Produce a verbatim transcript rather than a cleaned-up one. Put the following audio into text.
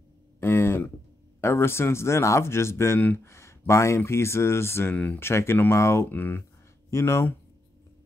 And ever since then, I've just been buying pieces and checking them out and, you know.